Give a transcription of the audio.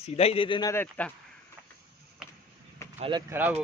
सीधा ही दे देना था, इतना हालत खराब हो।